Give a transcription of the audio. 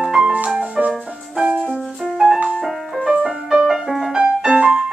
(no speech)